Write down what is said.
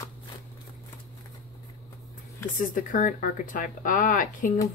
This is the current archetype. Ah, King of